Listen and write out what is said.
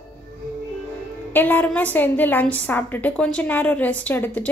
எல்லாருமே சேர்ந்து லஞ்ச் சாப்பிட்டுட்டு கொஞ்ச நேரம் ரெஸ்ட் எடுத்துகிட்டு.